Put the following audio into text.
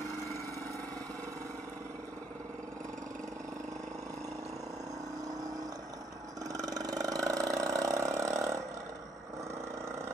(no speech)